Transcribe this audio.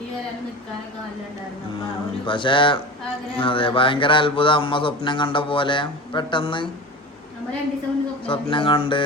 പക്ഷേ അതെ, ഭയങ്കര അത്ഭുതം. അമ്മ സ്വപ്നം കണ്ട പോലെ പെട്ടെന്ന് സ്വപ്നം കണ്ട്.